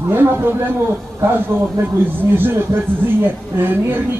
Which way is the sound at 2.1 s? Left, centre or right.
Right.